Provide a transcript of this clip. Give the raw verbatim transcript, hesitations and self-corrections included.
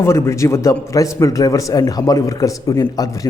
Bridge వద్ద rice mill drivers and హమాలీ workers union ఆధ్వర్యంలో.